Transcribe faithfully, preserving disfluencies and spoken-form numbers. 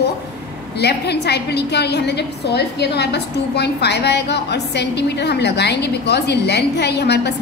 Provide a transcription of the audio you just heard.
Left hand side पर लिखा और ये हमने जब सॉल्व किया तो हमारे पास two point five आएगा और सेंटीमीटर हम लगाएंगे because ये लेंथ है, ये हमारे पास।